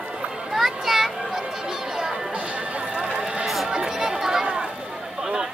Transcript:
父ちゃん、こっちにいるよ。こっちだと。